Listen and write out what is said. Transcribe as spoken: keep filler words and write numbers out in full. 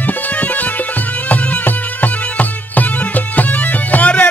अरे।